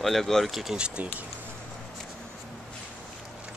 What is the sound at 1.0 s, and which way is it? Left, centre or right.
Speech, right.